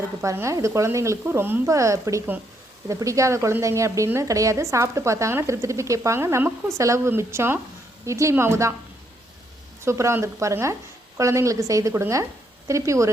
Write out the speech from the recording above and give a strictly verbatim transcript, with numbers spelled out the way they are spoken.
இருக்குது பாருங்கள். இது குழந்தைங்களுக்கும் ரொம்ப பிடிக்கும். இதை பிடிக்காத குழந்தைங்க அப்படின்னு கிடையாது. சாப்பிட்டு பார்த்தாங்கன்னா திருப்பி திருப்பி கேட்பாங்க. நமக்கும் செலவு மிச்சம். இட்லி மாவு தான். சூப்பராக வந்திருக்கு பாருங்கள். குழந்தைங்களுக்கு செய்து கொடுங்க. திருப்பி ஒரு.